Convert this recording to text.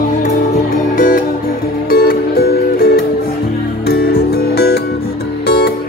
(no speech)